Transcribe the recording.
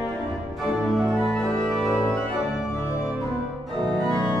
(no speech)